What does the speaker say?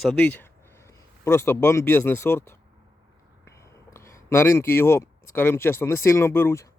Садить. Просто бомбезний сорт. На ринку його, скажімо чесно, не сильно беруть.